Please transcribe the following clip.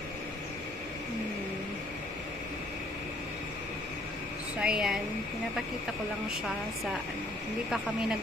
So, ayan. Pinapakita ko lang siya sa, ano, hindi pa kami.